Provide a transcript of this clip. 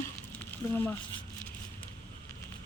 கொடுங்கம்மா.